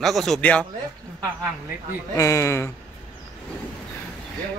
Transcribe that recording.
น้อยกว่าสูบเดียว อ่างเล็กพี่ อืม